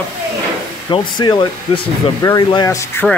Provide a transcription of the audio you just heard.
Don't seal it. This is the very last track.